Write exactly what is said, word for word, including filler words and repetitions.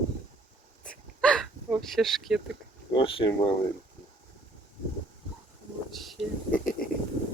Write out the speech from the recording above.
Вообще шкетик. Очень маленький. Вообще.